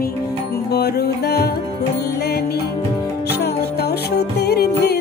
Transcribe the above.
বরদা কল্যাণী, সত সতের।